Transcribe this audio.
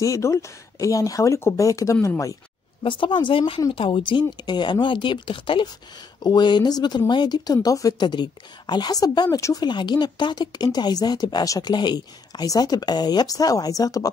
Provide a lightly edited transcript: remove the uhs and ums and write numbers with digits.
الدقيق دول يعني حوالي كوباية كده من المية. بس طبعا زي ما إحنا متعودين أنواع الدقيق بتختلف، ونسبه المية دي بتنضاف بالتدريج على حسب بقى ما تشوفي العجينة بتاعتك انت عايزاها تبقى شكلها إيه، عايزاها تبقى يابسة أو عايزاها تبقى.